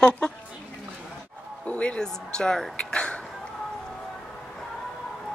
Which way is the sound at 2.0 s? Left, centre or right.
Centre.